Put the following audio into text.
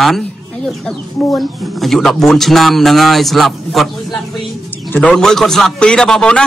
អាយុ14 អាយុ14ឆ្នាំហ្នឹងហើយស្លាប់គាត់ចដូនមួយគាត់ស្លាប់ពីរណាបងប្អូនណា។